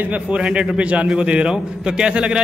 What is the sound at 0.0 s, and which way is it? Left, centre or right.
A man's voice, right.